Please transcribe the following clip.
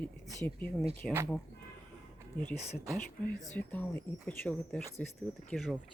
Ці півники або іріси теж повідцвітали і почали теж цвісти такі жовті.